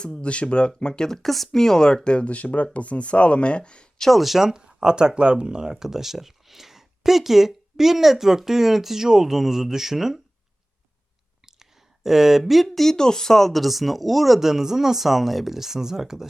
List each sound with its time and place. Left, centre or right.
0.0 s speech: left
4.0 s speech: centre
4.4 s speech: centre
11.4 s a sound: centre
12.9 s speech: centre